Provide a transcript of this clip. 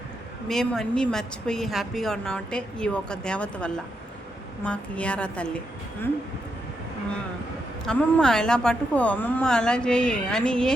మేము అన్నీ మర్చిపోయి హ్యాపీగా ఉన్నామంటే ఈ ఒక దేవత వల్ల, మా కియారా తల్లి. అమ్మమ్మ ఇలా పట్టుకో, అమ్మమ్మ అలా చేయి అని.